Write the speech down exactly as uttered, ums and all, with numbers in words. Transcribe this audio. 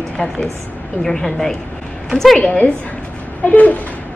To have this in your handbag. I'm sorry guys, I don't.